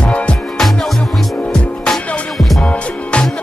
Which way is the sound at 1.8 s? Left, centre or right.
Centre.